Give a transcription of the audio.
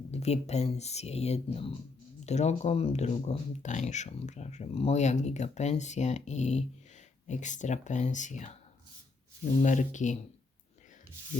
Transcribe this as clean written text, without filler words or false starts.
Dwie pensje, jedną drogą, drugą tańszą. Także moja gigapensja i ekstra pensja. Numerki.